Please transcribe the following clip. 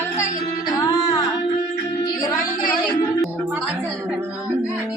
हा.